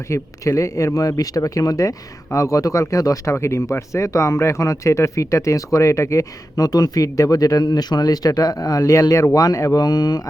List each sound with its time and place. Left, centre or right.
0.1 s speech: left
3.3 s speech: left
6.6 s speech: left
9.3 s speech: left